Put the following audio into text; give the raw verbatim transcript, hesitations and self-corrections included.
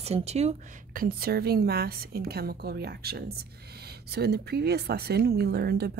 Lesson two, conserving mass in chemical reactions. So in the previous lesson, we learned about